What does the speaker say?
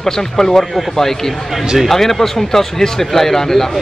خپل ورک وکړ پای کې. هغه نه پس هم تاسو هیڅ ریپلای رانه.